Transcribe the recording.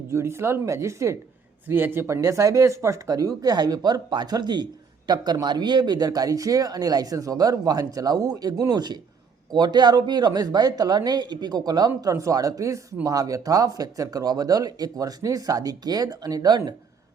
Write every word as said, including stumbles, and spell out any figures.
Judicial magistrate Shri H એ પંડ્યા સાહેબે સ્પષ્ટ કર્યું કે હાઈવે પર પાછળથી ટક્કર મારવી એ બેદરકારી છે અને લાયસન્સ વગર વાહન ચલાવવું એ ગુનો છે. કોર્ટે આરોપી રમેશભાઈ તલાને ઇપિકો કલમ ત્રણસો આડત્રીસ, મહાવ્યથા ફ્રેક્ચર કરવા બદલ એક વર્ષની સાદી કેદ અને દંડ.